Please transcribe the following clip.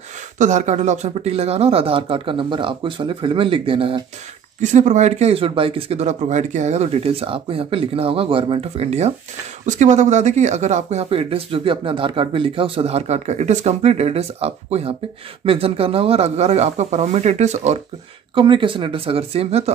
तो आधार कार्ड वाले ऑप्शन पर टिक लगाना और आधार कार्ड का नंबर आपको इस वाले फील्ड में लिख देना है। किसने प्रोवाइड किया, इशूड बाय किसके द्वारा प्रोवाइड किया जाएगा, तो डिटेल्स आपको यहाँ पे लिखना होगा, गवर्नमेंट ऑफ इंडिया। उसके बाद आप बता दें कि अगर आपको यहाँ पे एड्रेस जो भी अपने आधार कार्ड पे लिखा है उस आधार कार्ड का address, complete address आपको यहाँ पे मेंशन करना होगा। और अगर आपका परमानेंट एड्रेस और कम्युनिकेशन एड्रेस अगर सेम है तो